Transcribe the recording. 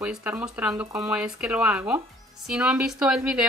Voy a estar mostrando cómo es que lo hago. Si no han visto el video,